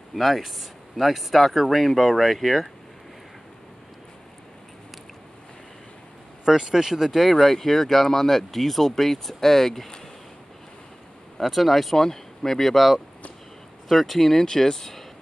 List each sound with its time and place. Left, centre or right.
0.1 s speech: centre
6.4 s speech: centre
7.1 s speech: centre
11.3 s speech: centre
14.3 s speech: centre